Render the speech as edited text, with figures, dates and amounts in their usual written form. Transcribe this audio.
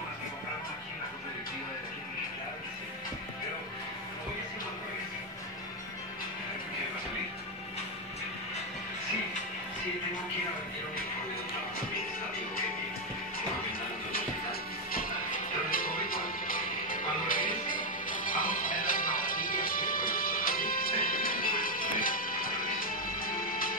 Las que compraron aquí en la junta directiva de la clínica. Claro que sí. Pero lo voy a hacer cuando regrese. ¿Qué va a salir? Sí, tengo que ir a rendir un informe de un trabajo administrativo que me encomendaron de un hospital. Pero les prometo algo. Cuando regrese, vamos a ver las maravillas que hay con nuestros jardines. Hasta luego.